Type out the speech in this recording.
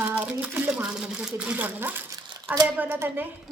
റീഫില്ലുമാണ് നമുക്ക് കിട്ടിയിട്ടുള്ളത്. അതേപോലെ തന്നെ.